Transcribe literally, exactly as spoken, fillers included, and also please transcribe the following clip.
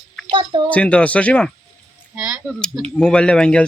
কত? চিন্তা হচ্ছে সীমা? হ্যাঁ। মোবাইলে ভাঙ্গেল।